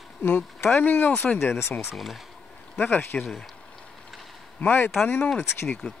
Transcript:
のタイミングが遅いんだよね、そもそもね。だから引けるね。前、谷の方に突きに行く。